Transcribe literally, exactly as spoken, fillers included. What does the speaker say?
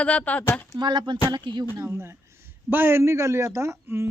जाता आता. मला पण चला की घेऊन आव. नाही, बाहेर निघाली आता.